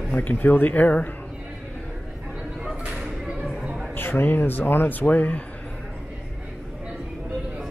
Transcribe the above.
I can feel the air. Train is on its way.